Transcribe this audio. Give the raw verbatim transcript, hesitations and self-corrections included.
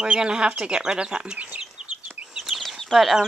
We're gonna have to get rid of him. But, um,